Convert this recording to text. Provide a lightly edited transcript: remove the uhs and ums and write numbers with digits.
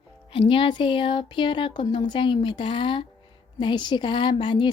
안녕하세요. 피어라 꽃농장입니다. 날씨가 많이